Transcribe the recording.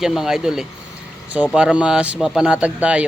Yan mga idol eh. So para mas mapanatag tayo.